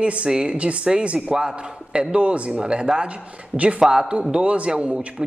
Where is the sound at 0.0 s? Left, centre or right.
Right.